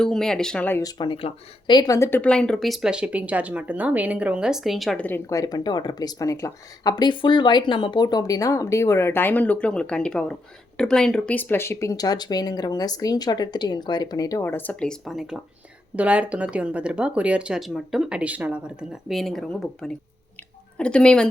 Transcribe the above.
ப்ளூவுமே அடிஷ்னலாக யூஸ் பண்ணிக்கலாம். ரேட் வந்து ₹999 plus shipping charge மட்டும்தான். வேணுங்கிறவங்க ஸ்க்ரீன்ஷாட் எடுத்துகிட்டு என்கொயரி பண்ணிட்டு ஆர்டர் ப்ளேஸ் பண்ணிக்கலாம். அப்படியே ஃபுல் ஒயிட் நம்ம போட்டோம் அப்படின்னா அப்படியே ஒரு டைமண்ட் லுக்கில் உங்களுக்கு கண்டிப்பாக வரும். ₹999 plus shipping charge. வேணுங்கிறவங்க ஸ்க்ரீன்ஷாட் எடுத்துகிட்டு என்கொயரி பண்ணிவிட்டு ஆர்டர்ஸை ப்ளேஸ் பண்ணிக்கலாம். 999 ரூபாய், கொரியர் சார்ஜ் மட்டும் அடிஷ்னலாக வருதுங்க. வேணுங்கிறவங்க புக் பண்ணி. அடுத்துமே வந்து.